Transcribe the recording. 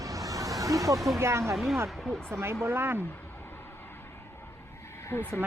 มีครบทุกอย่างค่ะ มีฮอดคุสมัยโบราณ คุสมัย